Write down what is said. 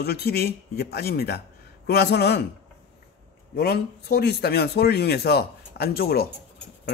노즐 팁이 이게 빠집니다. 그러고 나서는 이런 솔이 있다면 솔을 이용해서 안쪽으로.